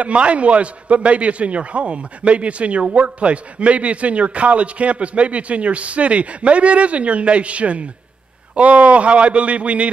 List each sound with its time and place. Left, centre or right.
0.0 s a man's voice: right